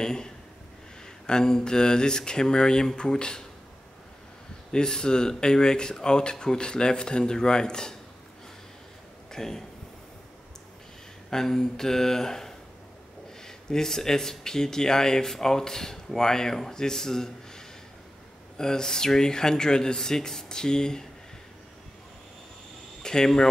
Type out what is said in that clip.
And this camera input, this AVX output left and right. Okay. And this SPDIF out wire, this is 360 camera.